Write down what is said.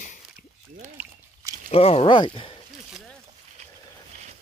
All right.